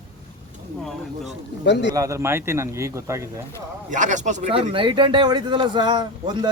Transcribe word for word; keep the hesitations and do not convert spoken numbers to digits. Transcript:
ಅಲ್ಲ, ಅದ್ರ ಮಾಹಿತಿ ನನಗೆ ಈಗ ಗೊತ್ತಾಗಿದೆ. ಯಾರು responsibility? Sir, night and day ಹೊಡಿತದಲ್ಲ sir ಒಂದು.